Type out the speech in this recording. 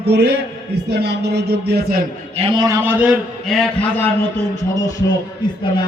করে ইসলামী আন্দোলনে যোগ দিয়েছেন। এমন আমাদের 1000 নতুন সদস্য ইসলামী।